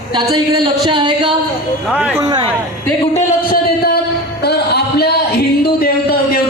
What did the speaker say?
त्याचं इकडे लक्ष आहे का? बिलकुल नाही. ते कुठे लक्ष देतात? तर आपल्या हिंदू देवता.